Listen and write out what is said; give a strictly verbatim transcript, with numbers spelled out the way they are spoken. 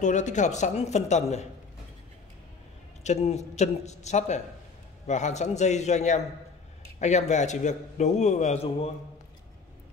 Tôi đã tích hợp sẵn phân tần này, chân chân sắt này và hàn sẵn dây cho anh em. Anh em về chỉ việc đấu và dùng thôi.